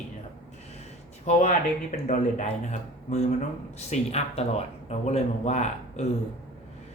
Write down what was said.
นะครับ เพราะว่า deck นี้เป็น Dauntless Dice นะครับ มือมันต้อง4 up ตลอด เราก็เลยมองว่า เออ